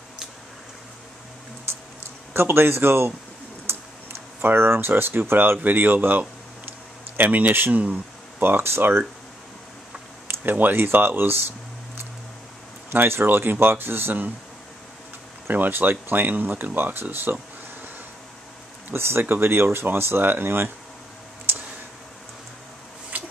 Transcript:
A couple days ago, Firearms Rescue put out a video about ammunition box art and what he thought was nicer looking boxes and pretty much like plain looking boxes. So this is like a video response to that anyway.